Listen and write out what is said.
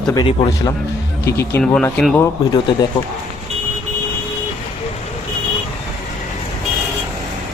তো বেরিয়ে পড়েছিলাম, কী কী কিনবো না কিনবো ভিডিওতে দেখো।